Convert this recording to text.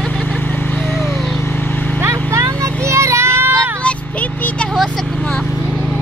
Wir fangen dir an! Du hast Pipi in der Hose gemacht.